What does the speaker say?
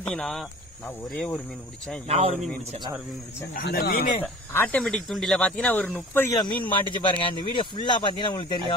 நான் ஒரே ஒரு மீன் பிடிச்சேன். நான் ஒரு மீன் பிடிச்சேன். அந்த மீன் ஆட்டோமேட்டிக் துண்டில பாத்தீங்கன்னா ஒரு 30 கிலோ மீன் மாட்டுச்சு பாருங்க. அந்த வீடியோ ஃபுல்லா பாத்தீங்கன்னா உங்களுக்கு தெரியும்.